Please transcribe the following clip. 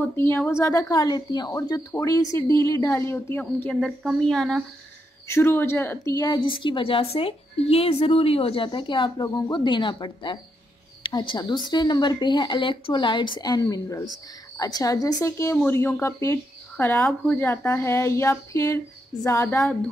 होती हैं वो ज़्यादा खा लेती हैं और जो थोड़ी सी ढीली ढाली होती है उनके अंदर कमी आना शुरू हो जाती है, जिसकी वजह से ये ज़रूरी हो जाता है कि आप लोगों को देना पड़ता है। अच्छा, दूसरे नंबर पे है electrolytes and minerals. अच्छा, जैसे कि मुर्गियों का पेट ख़राब हो जाता है या फिर ज़्यादा।